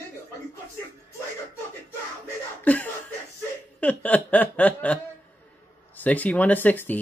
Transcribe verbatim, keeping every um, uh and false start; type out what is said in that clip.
Are you fucking serious? Flagrant fucking foul, nigga! Fuck that shit! sixty-one to sixty.